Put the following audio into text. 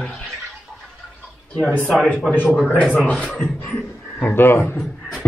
Chiar sare și poate și o căcărează noapte. Da.